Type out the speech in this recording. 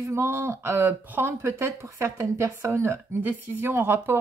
Prendre peut-être pour certaines personnes une décision en rapport